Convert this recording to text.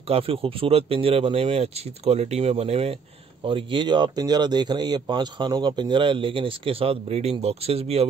काफ़ी खूबसूरत पिंजरे बने हुए हैं, अच्छी क्वालिटी में बने हुए हैं। और ये जो आप पिंजरा देख रहे हैं ये 5 खानों का पिंजरा है, लेकिन इसके साथ ब्रीडिंग बॉक्सेस भी।